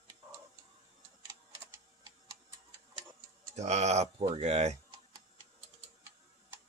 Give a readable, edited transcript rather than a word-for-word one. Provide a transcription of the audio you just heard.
Ah, poor guy.